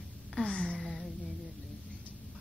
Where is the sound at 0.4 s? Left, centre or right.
Left.